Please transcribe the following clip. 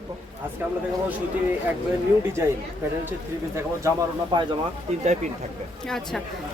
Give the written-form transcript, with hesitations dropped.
আজকে আমরা দেখাবো সুতি একবারে নিউ ডিজাইন প্যাটার্নসের থ্রি পিস দেখাবো, জামা, রোনা, পায়জামা তিনটাই প্রিন্ট থাকবে। আচ্ছা।